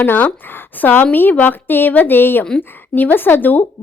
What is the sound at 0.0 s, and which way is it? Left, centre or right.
A woman's voice, left.